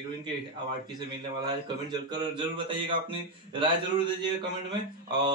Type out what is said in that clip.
Heroine के award किसे मिलने वाला है, कमेंट जरूर बताइएगा, अपनी राय जरूर दीजिएगा कमेंट में। और।